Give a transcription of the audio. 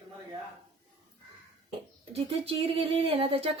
जिथे चीर गेलेली आहे ना त्याच्या.